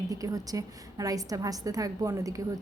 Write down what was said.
একদিকে হচ্ছে রাইসটা ভাজতে থাকবো, অন্যদিকে হচ্ছে।